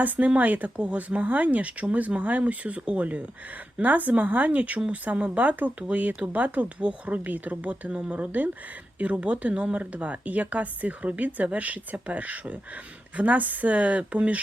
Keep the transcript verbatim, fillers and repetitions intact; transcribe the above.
Нас немає такого змагання, що ми змагаємося з Олею. У нас змагання, чому саме батл, то є то батл двох робіт, роботи номер один і роботи номер два. І яка з цих робіт завершиться першою. В нас е, поміж